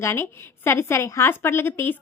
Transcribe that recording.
గానే సరే సరే హాస్పిటల్కి.